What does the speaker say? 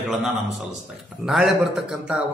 ನಾನು ಸಲ್ಲಿಸ್ತಾ ಇದ್ದೀನಿ. ನಾಳೆ ಬರ್ತಕ್ಕಂಥ.